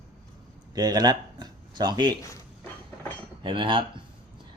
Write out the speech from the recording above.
เกยกันละสองที่ เห็นไหมครับ